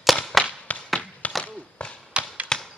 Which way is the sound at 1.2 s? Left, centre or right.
Left.